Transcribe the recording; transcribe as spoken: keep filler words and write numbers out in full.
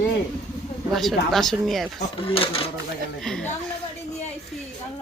বাসন বাসন নিয়ে আয়। বাড়ি নিয়ে আইছি।